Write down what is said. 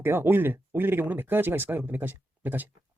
볼게요. 511. 511의 경우는 몇 가지가 있을까요, 여러분들? 몇 가지? 몇 가지?